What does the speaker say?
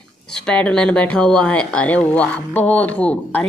Spiderman बैठा हुआ है। अरे वाह, बहुत खूब। अरे।